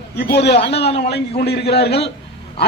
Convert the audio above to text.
இப்போது அன்னதானம் வழங்கி கொண்டிருக்கிறார்கள்.